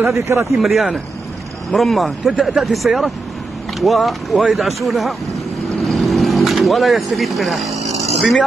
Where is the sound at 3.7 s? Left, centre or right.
Centre.